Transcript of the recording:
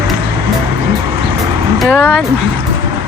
เอิญ